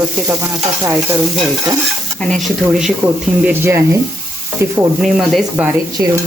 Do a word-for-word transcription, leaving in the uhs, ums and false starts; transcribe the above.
व्यवस्थित आपण असा फ्राय करून घ्यायचा आणि अशी थोडीशी कोथिंबीर जी आहे ती फोडणीमध्येच बारीक चिरून.